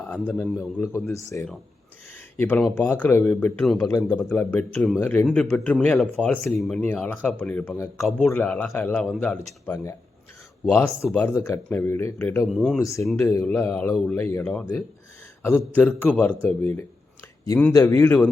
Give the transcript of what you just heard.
அந்த நன்மை உங்களுக்கு வந்து சேரும். இப்போ நம்ம பார்க்குற பெட்ரூம் பார்க்கலாம். இந்த பற்றிலாம் பெட்ரூமு 2 பெட்ரூம்லேயும் எல்லாம் ஃபால் சீலிங் பண்ணி அழகாக பண்ணியிருப்பாங்க. கபோர்டில் அழகாக எல்லாம் வந்து அடிச்சிருப்பாங்க. வாஸ்து பார்த்து கட்டின வீடு. கிட்டத்தட்ட 3 சென்டு உள்ள அளவு உள்ள இடம் அது. அது தெற்கு பார்த்த வீடு. இந்த வீடு வந்து.